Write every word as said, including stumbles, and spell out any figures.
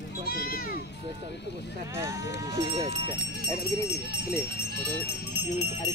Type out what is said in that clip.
Buat aku boleh berhenti. So esok itu kau susah kan. Kan. I nak pergi ni boleh? Boleh. So, you ada.